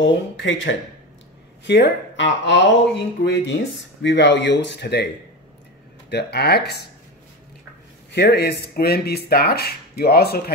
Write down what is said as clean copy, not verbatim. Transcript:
Own kitchen. Here are all ingredients we will use today. The eggs. Here is green bean starch. You also can